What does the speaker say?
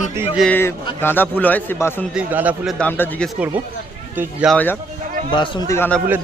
যে গাঁদা ফুল হয়, সেই বাসন্তী গাঁদা ফুলের দামটা জিজ্ঞেস করব। তো যাওয়া যাক বাসন্তী গাঁদা ফুলের।